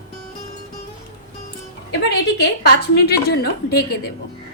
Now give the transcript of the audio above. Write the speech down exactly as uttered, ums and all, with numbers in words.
এবার এটিকে পাঁচ মিনিটের জন্য ঢেকে দেব।